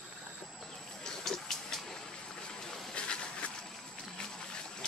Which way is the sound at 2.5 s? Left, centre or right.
Centre.